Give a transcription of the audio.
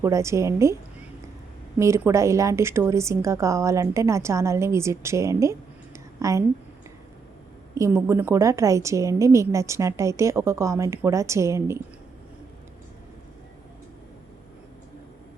కూడా చేయండి. మీరు కూడా ఇలాంటి స్టోరీస్ ఇంకా కావాలంటే నా ఛానల్ని విజిట్ చేయండి. అండ్ ఈ ముగ్గును కూడా ట్రై చేయండి. మీకు నచ్చినట్టయితే ఒక కామెంట్ కూడా చేయండి.